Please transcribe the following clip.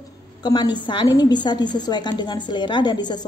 Kemanisan ini bisa disesuaikan dengan selera dan disesuaikan.